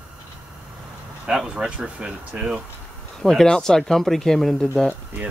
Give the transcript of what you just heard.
That was retrofitted too. Like an outside company came in and did that. Yeah,